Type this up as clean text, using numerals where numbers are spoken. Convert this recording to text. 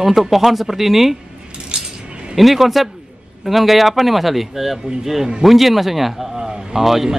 Untuk pohon seperti ini konsep dengan gaya apa nih Mas Ali? Gaya bunjin. Bunjin maksudnya? Oh,